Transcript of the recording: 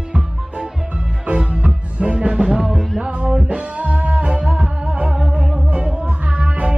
Say no, no, no, no. I